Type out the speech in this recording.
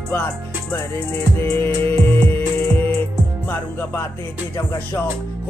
बात मरने दे, मारूंगा बातें दे जाऊंगा शौक।